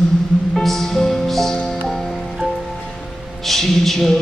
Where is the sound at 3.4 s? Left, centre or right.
Centre.